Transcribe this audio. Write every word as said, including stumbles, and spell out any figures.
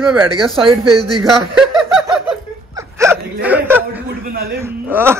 में बैठ गया, साइड फेस दिखा। बना ले।